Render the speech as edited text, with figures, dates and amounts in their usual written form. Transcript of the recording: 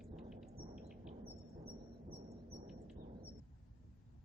(no speech)